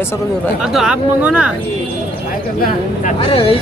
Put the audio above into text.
ऐसा तो नहीं होता है। तो आप मंगो ना।